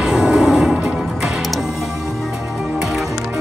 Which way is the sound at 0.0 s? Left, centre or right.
Centre.